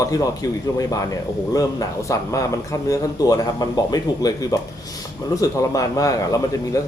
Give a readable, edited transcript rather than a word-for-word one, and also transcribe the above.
ตอนที่รอคิวอยู่ที่โรงพยาบาลเนี่ยโอ้โหเริ่มหนาวสั่นมากมันครั่นเนื้อครั่นตัวนะครับมันบอกไม่ถูกเลยคือแบบ มันรู้สึกทรมานมากอ่ะแล้วมันจะมีลักษ